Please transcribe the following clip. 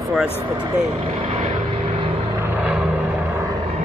For us for today.